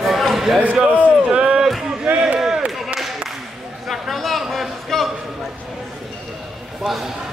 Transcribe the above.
Let's go, CJ! CJ! South Carolina, man, let's go.